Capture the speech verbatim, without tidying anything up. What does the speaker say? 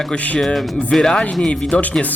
Jakoś e, wyraźnie i widocznie.